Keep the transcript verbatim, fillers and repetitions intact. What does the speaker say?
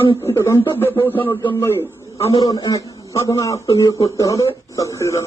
কাঙ্ক্ষিত গন্তব্যে পৌঁছানোর জন্যই আমরণ এক সাধনা আত্মনিয়োগ করতে হবে।